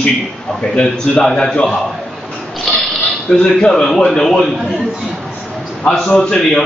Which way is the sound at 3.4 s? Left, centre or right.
Centre.